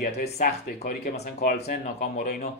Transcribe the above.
های سخته، کاری که مثلا کارلسن، ناکامورا اینا.